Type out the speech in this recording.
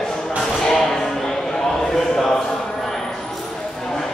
All the good dogs.